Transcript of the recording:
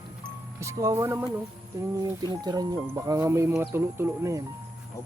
Kasi kawawa naman oh. Tingnan niyo yung tinitira niyo. Oh. Baka nga may mga tulo-tulo na yan.